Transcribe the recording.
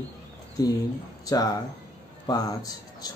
3 4 5।